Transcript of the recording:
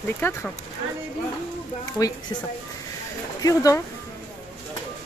Les quatre? Oui, c'est ça. Cure-dents.